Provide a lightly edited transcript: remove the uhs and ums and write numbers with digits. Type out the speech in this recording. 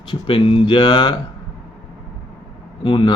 56 59।